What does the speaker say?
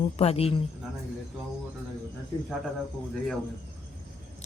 ઉપાધિ નહીં. ના ના, લેતો આવું એટલે નથી છાંટા રાખો, હું જઈ આવું એમ.